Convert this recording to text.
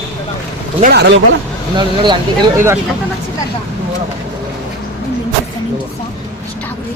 ఉన్నాడా అర లోపల? ఉన్నాడు, ఉన్నాడు. అంటే ఇది పట్టుకో.